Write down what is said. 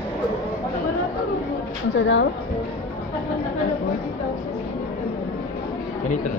Unsa daw? Ganito na.